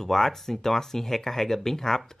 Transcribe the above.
Watts, então assim recarrega bem rápido.